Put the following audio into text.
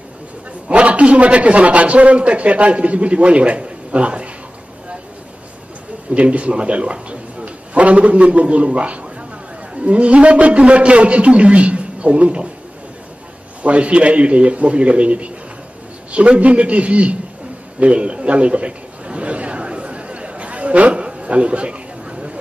Moo tax toujours ma teg fi sama tànk, soo doon teg fee tànk bi ci bunti bi wàññi rek danaa ko def, ngeen gis ma ma delluwaat. Moo tax ma bëgg ngeen góorgóorlu bu baax. Ñi ma bëgg ma teew ci tund wii xaw ma nu mu toll, waaye fii laay éviter ñëpp, moo fi jógee damay ñibbi. Su ma jëndatee fii déwén la, yàlla nañu ko fekk, ah yàlla nañu ko fekk.